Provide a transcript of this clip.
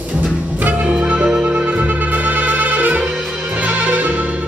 (no speech)